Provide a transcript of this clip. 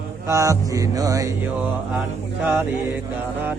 ทักขิเณยโย อัญชะลีกะระ